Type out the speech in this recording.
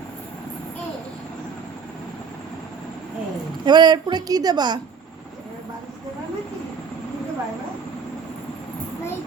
এবার এরপরে কি দেবা? এবার বালিশ দেবা নাকি? কি দেবা এবার?